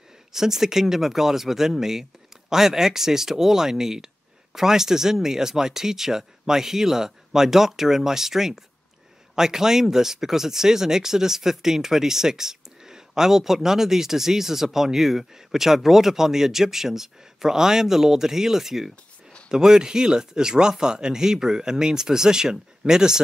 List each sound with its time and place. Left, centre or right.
0.3 s speech: centre